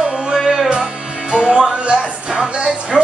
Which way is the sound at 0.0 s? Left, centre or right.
Right.